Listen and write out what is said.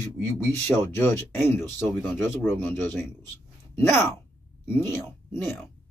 We shall judge angels. So we're going to judge the world, we're going to judge angels. Now.